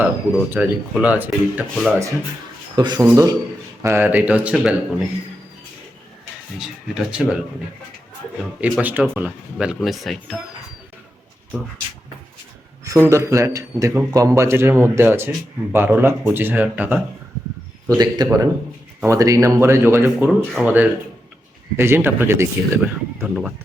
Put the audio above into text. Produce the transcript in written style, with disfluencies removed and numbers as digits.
পুরো চারিদিক খোলা আছে, এদিকটা খোলা আছে, খুব সুন্দর। আর এটা হচ্ছে ব্যালকনি, এটা হচ্ছে ব্যালকনি, এই পাশটাও খোলা, ব্যালকনির সাইডটা। তো সুন্দর ফ্ল্যাট দেখুন, কম বাজেটের মধ্যে আছে, 12,25,000 টাকা। তো দেখতে পারেন, আমাদের এই নম্বরে যোগাযোগ করুন, আমাদের এজেন্ট আপনাকে দেখিয়ে দেবে। ধন্যবাদ।